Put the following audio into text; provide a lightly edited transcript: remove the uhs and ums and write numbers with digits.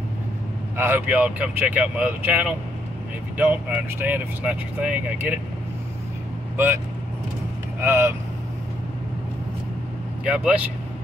I hope y'all come check out my other channel. If you don't, I understand. If it's not your thing, I get it. But God bless you.